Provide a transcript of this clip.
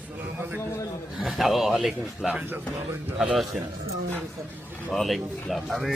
ওয়ালাইকুম আসসালাম, ভালো আছেন? ওয়ালাইকুম আসসালাম।